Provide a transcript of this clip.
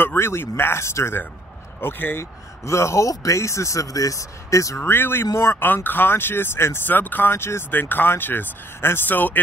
But really master them, okay? The whole basis of this is really more unconscious and subconscious than conscious. And so